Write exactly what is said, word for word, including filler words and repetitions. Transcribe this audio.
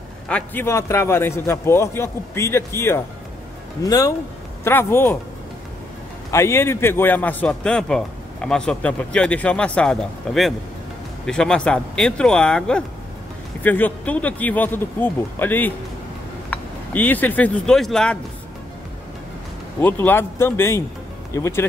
Aqui vai uma trava-aranha em cima da porca e uma cupilha aqui, ó. Não travou. Aí ele pegou e amassou a tampa, ó. Amassou a tampa aqui, ó, e deixou amassada, ó. Tá vendo? Deixou amassado. Entrou água, enferrujou tudo aqui em volta do cubo. Olha aí. E isso ele fez dos dois lados. O outro lado também. Eu vou tirar.